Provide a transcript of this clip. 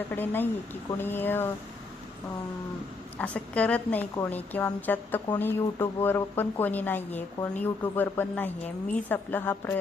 नाही आहे की कोणी असं करत नाही कोणी, किंवा आमच्यात तर कोणी यूट्यूबवर पण कोणी नाही आहे, कोणी यूट्यूबर पण नाही आहे. मीच आपलं हा.